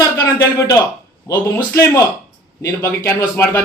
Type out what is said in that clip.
ಖಾನ್ ಅಂತ ಹೇಳ್ಬಿಟ್ಟು ಒಬ್ಬ ಮುಸ್ಲಿಮು ನಿನ್ನ ಬಗ್ಗೆ ಕ್ಯಾನ್ವಾಸ್ ಮಾಡ್ತಾನೆ.